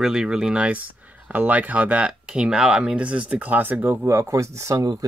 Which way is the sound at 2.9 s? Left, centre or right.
Right.